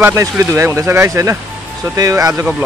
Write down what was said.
बादमा स्कुटी धुवाइ हुँदैछ गाइस होइन। सो त्यही हो आजको भ्लग।